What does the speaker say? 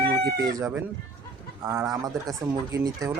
মুরগি পেয়ে যাবেন। আর আমাদের কাছে মুরগি নিতে হলে।